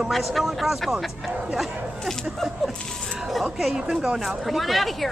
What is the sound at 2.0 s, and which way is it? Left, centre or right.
A woman's voice, centre.